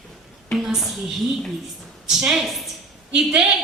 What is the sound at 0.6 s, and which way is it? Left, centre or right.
Speech, centre.